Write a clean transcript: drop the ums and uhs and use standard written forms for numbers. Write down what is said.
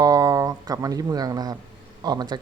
กลับมาที่เมืองนะครับ ออกมาจาก